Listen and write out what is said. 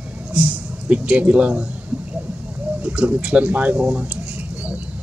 ពីកែពីឡើងក្រឹបក្លិនបាយប្រូណា។